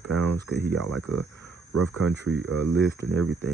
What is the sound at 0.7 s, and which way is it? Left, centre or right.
Speech, right.